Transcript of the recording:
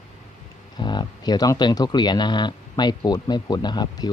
ครับผิวต้องตึงทุกเหรียญนะฮะไม่ปูดไม่ผุดนะครับผิว